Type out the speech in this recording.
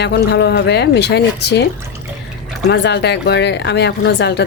এখন ভালোভাবে মিশাই নিচ্ছি। আমার জালটা একবারে, আমি এখনও জালটা।